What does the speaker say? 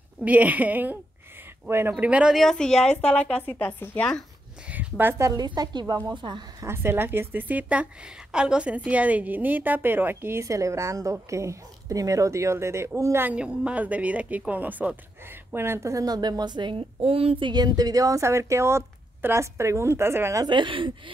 Bien. Bueno, primero Dios, si ya está la casita, si ya va a estar lista, aquí vamos a hacer la fiestecita. Algo sencilla de Ginita, pero aquí celebrando que primero Dios le dé un año más de vida aquí con nosotros. Bueno, entonces nos vemos en un siguiente video. Vamos a ver qué otras preguntas se van a hacer.